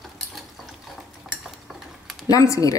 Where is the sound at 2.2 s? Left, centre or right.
Left.